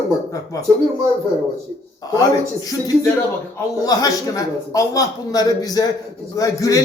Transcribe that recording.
Bak, Bak, bak. Seviyorum abi Fenerbahçe'yi. Fenerbahçe Abi şu tiplere bakın. Allah aşkına Allah bunları bize gülelim.